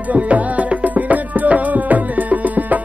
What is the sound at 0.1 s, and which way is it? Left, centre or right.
Music, right.